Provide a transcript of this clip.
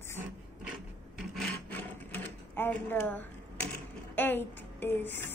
And 8 is.